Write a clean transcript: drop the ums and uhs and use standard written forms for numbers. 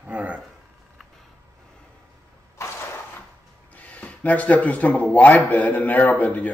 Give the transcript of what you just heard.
All right. Next step is tumble the wide bed and narrow bed together.